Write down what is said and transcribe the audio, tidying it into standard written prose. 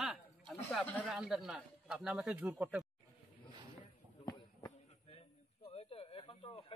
আমি তো আপনার আন্ডার না, আপনি আমাকে জোর করতে।